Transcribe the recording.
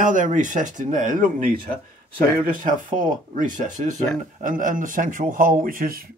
Now they're recessed in there, they look neater. So you'll just have four recesses and the central hole, which is